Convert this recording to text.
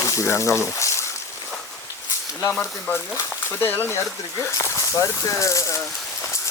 அங்கே எல்லா மரத்தையும் பாருங்க. இப்போ இளநீ அறுத்துருக்கு. இப்போ அறுத்து.